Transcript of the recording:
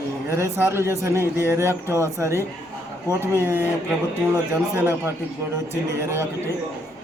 20 సార్లు చేశాను. ఇది 21వ సారి. కూటమి ప్రభుత్వంలో జనసేన పార్టీకి కూడా వచ్చింది 21.